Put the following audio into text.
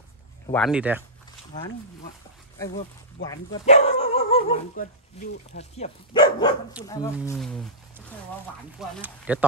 หวานดีแท้ หวาน ไอ้ว่าหวานกว่า หวานกว่าอยู่ ถ้าเทียบทั้งคุณไอ้ว่า ใช่ว่าหวานกว่านะ เดี๋ยวต่อ